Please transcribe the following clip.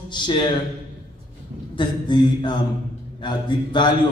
Share the value.